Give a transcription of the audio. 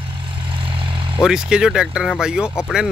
और इसके जो ट्रैक्टर हैं भाइयों अपने।